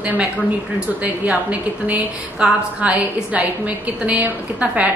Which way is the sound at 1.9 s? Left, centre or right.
Centre.